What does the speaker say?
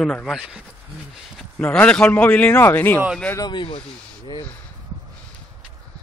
Normal. Nos ha dejado el móvil y no ha venido. No, no es lo mismo, sí.